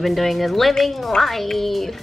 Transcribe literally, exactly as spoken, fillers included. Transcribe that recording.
Been doing is living life.